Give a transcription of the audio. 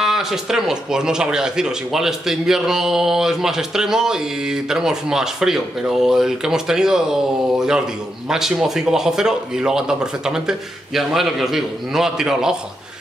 Más extremos, pues no sabría deciros, igual este invierno es más extremo y tenemos más frío, pero el que hemos tenido, ya os digo, máximo 5 bajo cero y lo ha aguantado perfectamente y además lo que os digo, no ha tirado la hoja.